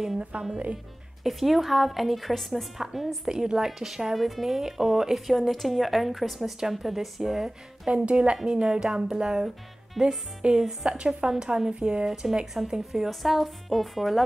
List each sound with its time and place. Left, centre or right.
0.3 s speech: right
1.2 s speech: centre
3.3 s speech: centre
7.9 s a woman's voice: right
8.6 s speech: centre
10.9 s a woman's voice: right; by 14.2 s centre